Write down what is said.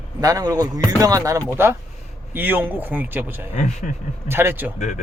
나는 그리고 그 유명한 나는 뭐다? 이용구 공익제보자예요. 잘했죠? 네네.